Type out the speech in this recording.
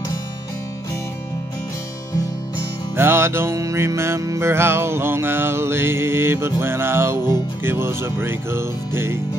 Now I don't remember how long I lay, but when I woke it was a break of day.